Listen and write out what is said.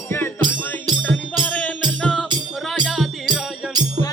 தாழ்மையுடன் வரேனல்லோ ராஜாதிராஜன்.